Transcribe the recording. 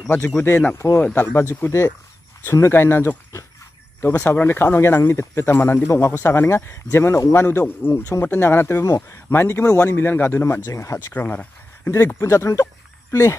Dal·bajokode nang·ko, dal·bajokode chonnik ainajok. Da·oba sabarangde ka·onanggen angni betbeta manan, indiba ong·akosa aganenga. Jemang ong·anode ong·chongmotani aganatebemo. Maini gimin 1 million gadona man·jaenga A·chikrangara. Indide gipin jatrang dokple.